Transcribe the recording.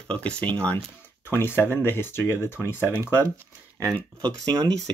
Focusing on 27, the history of the 27 Club, and focusing on the